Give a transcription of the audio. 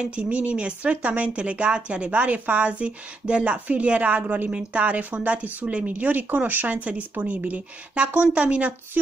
Minimi e strettamente legati alle varie fasi della filiera agroalimentare, fondati sulle migliori conoscenze disponibili. La contaminazione.